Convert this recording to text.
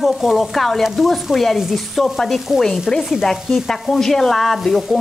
Vou colocar, olha, 2 colheres de sopa de coentro. Esse daqui tá congelado, eu